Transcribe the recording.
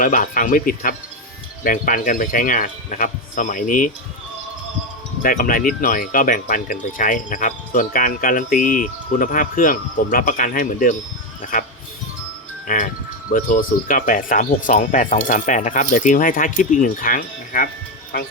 บาทฟังไม่ผิดครับ แบ่งปันกันไปใช้งานนะครับ สมัยนี้ ได้กำไรนิดหน่อยก็แบ่งปันกันไปใช้นะครับ ส่วนการการันตีคุณภาพเครื่องผมรับประกันให้เหมือนเดิมนะครับ เบอร์โทร 0983628238 นะครับ เดี๋ยวทิ้งให้ท้ายคลิปอีกหนึ่งครั้งนะครับฟัง